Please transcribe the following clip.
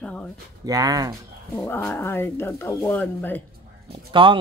Rồi. Dạ. Ủa, ai tao quên mày. Con.